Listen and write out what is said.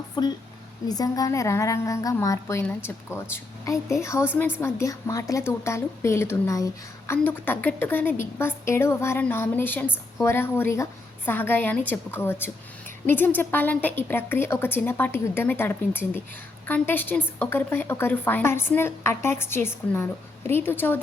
Full నిజంగానే రణరంగంగా మారిపోయిందని చెప్పుకోవచ్చు. అయితే హౌస్మేట్స్ మధ్య మాటల తూటాలు పేలుతున్నాయి. అందుకు తగ్గట్టుగానే బిగ్ బాస్ 7వ వారం నామినేషన్స్ హోరాహోరీగా సాగాయని చెప్పుకోవచ్చు. నిజం చెప్పాలంటే ఈ ప్రక్రియ ఒక చిన్నపాటి యుద్ధమే తడపించింది. కంటెస్టెంట్స్ ఒకరిపై ఒకరు పర్సనల్ అటాక్స్ చేసుకున్నారు. రీతు చౌదరి.